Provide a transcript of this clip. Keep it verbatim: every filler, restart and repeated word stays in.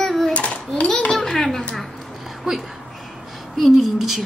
Энийг юм ханагаа. Хүй. Би энийг ингэж.